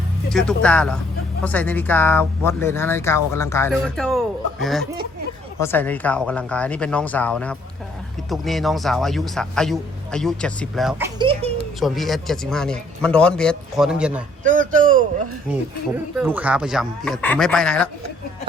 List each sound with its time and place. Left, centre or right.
0.3 s a man's voice: centre
11.2 s a sound: centre
11.8 s a man's voice: centre
14.7 s speech: right
16.1 s a man's voice: centre